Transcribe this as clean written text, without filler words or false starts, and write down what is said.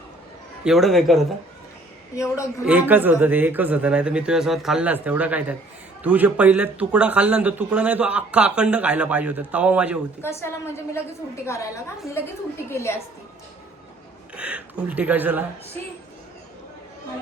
एवढं बेकार होता? एवढं घाण. एकच होतं ते, एकच होतं. नाही तर मी तुझ्यासोबत खाल्लं असतं, एवढं काय त्यात. तू जे पहिले तुकडा खाल्ला ना, तो तुकडा नाही, तो अख्खा अखंड खायला पाहिजे होता, तवा माझ्या होती. कशाला म्हणजे? मी लगेच उलटी करायला का? मी लगेच उलटी केली असती. उलटी कशाला? शी.